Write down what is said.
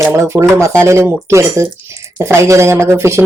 നമ്മൾ ഫുള്ള് മസാലയിൽ മുക്കിയെടുത്ത് ഫ്രൈ ചെയ്ത് കഴിഞ്ഞാൽ നമുക്ക് ഫിഷിന്റെ.